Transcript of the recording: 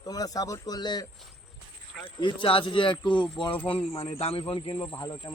তোমরা সাপোর্ট করলে ইচ্ছা আছে যে একটু বড় ফোন, মানে দামি ফোন কিনবো, ভালো ক্যামেরা।